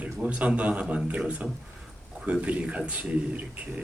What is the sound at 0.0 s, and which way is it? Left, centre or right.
Speech, right.